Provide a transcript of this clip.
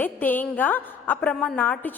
தேங்காய், அப்புறமா நாட்டு